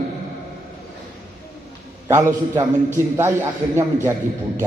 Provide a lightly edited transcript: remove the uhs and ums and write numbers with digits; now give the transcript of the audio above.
Kalau sudah mencintai akhirnya menjadi budak.